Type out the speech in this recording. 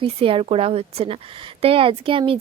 Share করা হচ্ছে না। তাই আজকে আমি